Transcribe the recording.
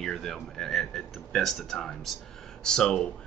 Near them at the best of times. So.